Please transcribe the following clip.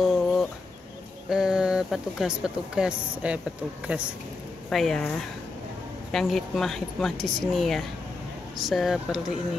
Petugas-petugas, petugas apa ya, yang hikmah-hikmah di sini ya, seperti ini.